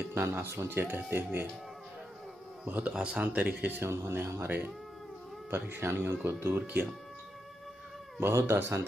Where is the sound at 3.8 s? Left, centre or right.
Right.